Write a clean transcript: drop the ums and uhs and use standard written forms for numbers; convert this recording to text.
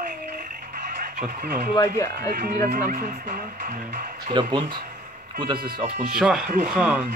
Schaut cool aus. Wobei die alten Lieder sind am schönsten immer. Ja. Wieder bunt. Gut, dass es auch bunt ist. Shah Rukh Khan.